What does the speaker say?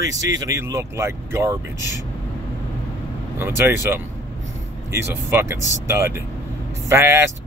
Preseason, he looked like garbage. I'm going to tell you something. He's a fucking stud. Fast,